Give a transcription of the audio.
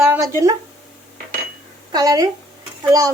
আনার জন্য কালারে লাল।